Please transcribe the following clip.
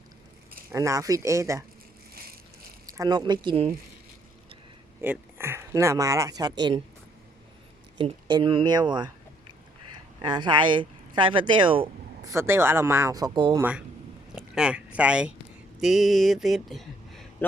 Nou vis eten. ถ้านกไม่กิน น่ะมาละ ชัด Een meeuw. Zij vertel allemaal verkomen. Zij ติดติด.